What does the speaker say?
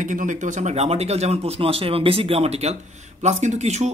কিন্তু দেখতে পাচ্ছি আমরা গ্রামাটিক্যাল যেমন প্রশ্ন আসে এবং basic grammatical plus কিন্তু কিছু।